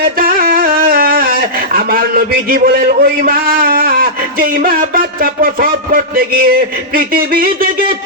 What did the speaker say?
যায়। আমার নবীজি বলেন, ওই মা যেই মা বাচ্চা প্রসব করতে গিয়ে পৃথিবী থেকে